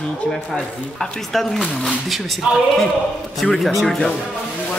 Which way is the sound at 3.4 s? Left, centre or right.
Centre.